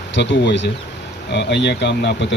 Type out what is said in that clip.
થતું હોય છે. અહીંયા કામ ના પતે.